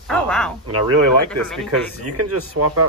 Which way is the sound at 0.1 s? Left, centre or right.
Centre.